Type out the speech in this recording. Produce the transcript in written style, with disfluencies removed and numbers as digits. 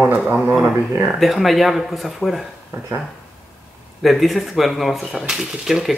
I'm gonna be here. Deja una llave pues afuera. Okay. Les dices, bueno, no vas a estar aquí, que quiero que